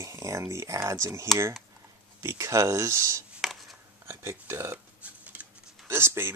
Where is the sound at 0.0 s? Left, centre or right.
Right.